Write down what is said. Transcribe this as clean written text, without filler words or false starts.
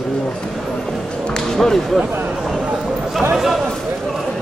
Sorry, sorry.